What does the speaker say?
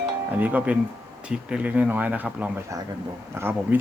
อันนี้ก็เป็น trick เล็กๆน้อยๆนะครับ ลองไปใช้กันดูนะครับผม